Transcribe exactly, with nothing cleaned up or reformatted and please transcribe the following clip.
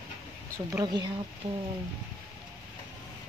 Sobra gihapon.